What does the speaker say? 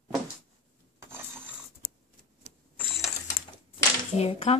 Here comes.